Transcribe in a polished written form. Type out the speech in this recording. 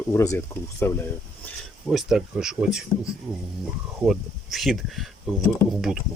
В розетку вставляю. Ось також ось вхід в будку.